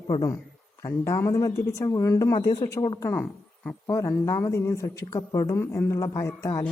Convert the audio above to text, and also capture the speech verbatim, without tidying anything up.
പെടും. രണ്ടാമത് മദ്യപിച്ചാൽ വീണ്ടും അതേ ശിക്ഷ കൊടുക്കണം. അപ്പോൾ രണ്ടാമത് ഇനിയും ശിക്ഷിക്കപ്പെടും എന്നുള്ള ഭയത്താൽ.